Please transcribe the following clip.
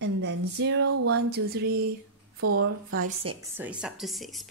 And then 0, 1, 2, 3, 4, 5, 6. So it's up to 6.